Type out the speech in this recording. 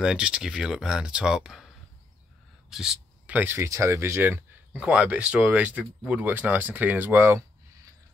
And then just to give you a look behind the top, just place for your television and quite a bit of storage. The woodwork's nice and clean as well.